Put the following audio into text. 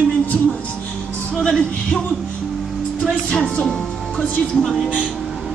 Too much so that he will stress her so much because she's my.